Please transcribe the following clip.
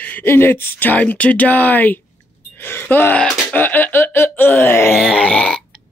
And it's time to die.